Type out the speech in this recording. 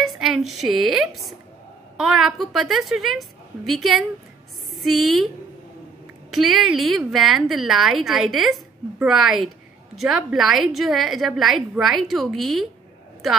And shapes. और आपको पता है students, we can see clearly when the light is bright. जब लाइट जो है, जब लाइट ब्राइट होगी तो।